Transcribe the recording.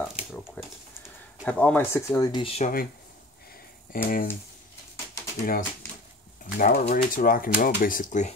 Real quick. I have all my 6 LEDs showing, and you know, now we're ready to rock and roll basically.